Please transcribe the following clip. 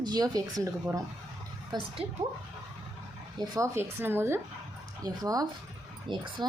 G of எக்ஸ்னு எடுக்க போகிறோம். ஃபஸ்ட்டு இப்போது எஃப் ஆஃப் எக்ஸ்னும் போது f of x.